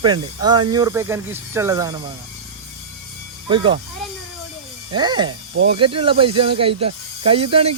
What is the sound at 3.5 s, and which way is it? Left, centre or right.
Speech, centre.